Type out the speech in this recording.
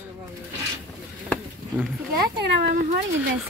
Si quieres te grabo mejor y les.